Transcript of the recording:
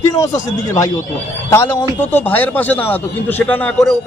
নওশাদ সিদ্দিকীর ভাই হতো, তাহলে অন্তত ভাইয়ের পাশে দাঁড়াতো, কিন্তু সেটা না করে।